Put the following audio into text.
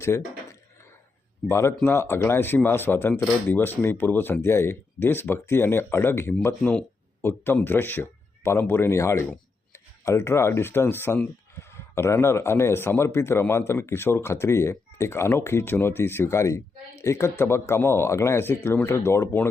છે. ભારતના 79મા સ્વાતંત્ર્ય દિવસની પૂર્વ સંધ્યાએ દેશભક્તિ અને અડગ હિંમતનું ઉત્તમ દ્રશ્ય પાલનપુરે નિહાળ્યું. Ultra distance runner અને સમર્પિત રમાતન કિશોર ખત્રીએ એક અનોખી ચુનૌતી સ્વીકારી. એક જ તબક્કામાં 79 કિલોમીટર દોડ પૂર્ણ.